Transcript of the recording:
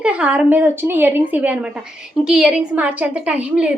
ఇంకా హారం మీద వచ్చిన ఇయర్ రింగ్స్ ఇవే అనమాట. ఇంక ఇయర్ రింగ్స్ మార్చేంత టైం లేదు.